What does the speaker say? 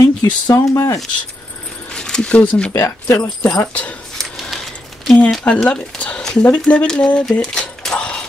Thank you so much. It goes in the back there like that. And I love it. Love it, love it, love it. Oh.